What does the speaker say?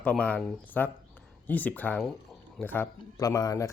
ประมาณสัก 20 ครั้งนะครับ ประมาณนะ